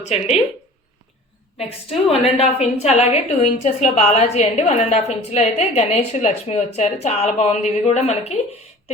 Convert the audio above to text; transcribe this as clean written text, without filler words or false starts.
అండి. Next 1.5 inch అలాగే 2 ఇంచెస్లో బాలాజీ అండి. 1.5 ఇంచ్లో అయితే గణేష్ లక్ష్మి వచ్చారు. చాలా బాగుంది. ఇవి కూడా మనకి.